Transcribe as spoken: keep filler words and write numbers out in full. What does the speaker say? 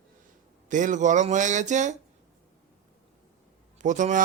তেল গরম হয়ে গেছে। প্রথমে।